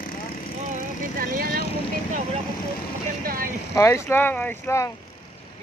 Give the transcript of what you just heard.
Oo, oh, pinta. Niya lang akong pinta. Wala ko po maganda ay. Ayos lang, ayos lang.